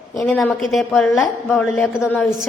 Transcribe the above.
ഇനി നമുക്ക് ഇതേപോലുള്ള ബൗളിലേക്ക് ഇതൊന്ന് ഒഴിച്ച്